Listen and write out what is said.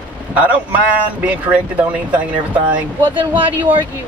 I don't mind being corrected on anything and everything. Well, then why do you argue?